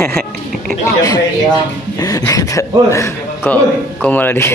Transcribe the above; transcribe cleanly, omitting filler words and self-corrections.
Kok malah di.